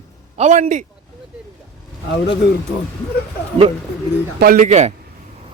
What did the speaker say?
ആ വണ്ടി അവിടെ തീർത്തോ. പള്ളിക്കേ.